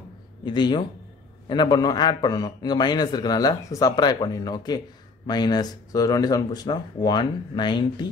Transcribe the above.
இதையும் என்ன பண்ணணும்? ஆட் பண்ணணும். இங்கே மைனஸ் இருக்கனால ஸோ சப்ராக்ட் பண்ணிடணும். Okay, minus. So 27 போச்சுன்னா 190.